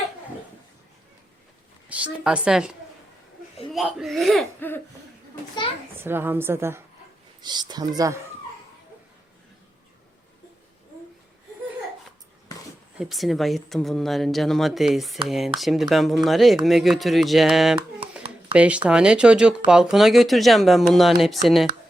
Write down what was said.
Şşt, Asel. Sıra Hamza'da. Şşt Hamza. Hepsini bayıttım bunların, canıma değsin. Şimdi ben bunları evime götüreceğim. 5 tane çocuk balkona götüreceğim ben bunların hepsini.